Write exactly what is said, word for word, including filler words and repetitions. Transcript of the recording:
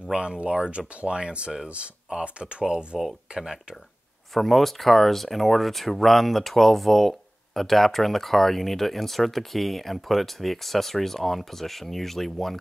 run large appliances off the twelve volt connector. For most cars, in order to run the twelve volt adapter in the car, you need to insert the key and put it to the accessories on position, usually one